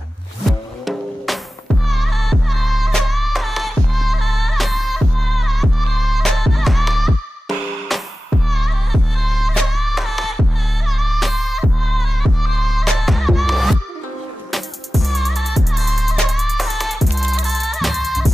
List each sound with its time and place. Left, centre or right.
0.5 s music: centre